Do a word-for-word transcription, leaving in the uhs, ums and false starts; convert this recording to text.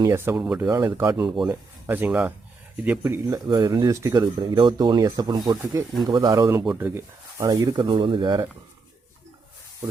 எஸ்எஃப்னு போட்டிருக்கு. ஆனால் இது காட்டன் கோனு ஆச்சுங்களா. இது எப்படி இல்லை, ரெண்டு ஸ்டிக்கர் இருக்கு. இருபத்தொன்று எஸ்எஃப்னு போட்டிருக்கு, இங்கே பார்த்தா அறுபதுன்னு போட்டிருக்கு. ஆனால் இருக்கிற நூல் வந்து வேறு. ஒரு.